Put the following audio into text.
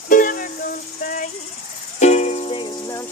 Never gonna fade. As big as Mount.